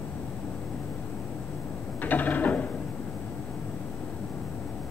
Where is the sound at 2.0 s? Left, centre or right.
Left.